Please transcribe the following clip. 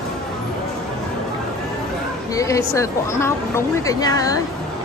Như sợ quán nào cũng đúng hết cả nhà ơi.